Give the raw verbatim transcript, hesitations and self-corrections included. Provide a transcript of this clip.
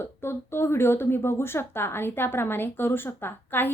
तो तो व्हिडिओ तुम्ही बघू शकता आणि त्याप्रमाणे करू शकता. काही.